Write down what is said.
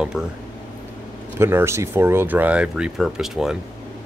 Bumper. Put an RC four-wheel drive, repurposed one.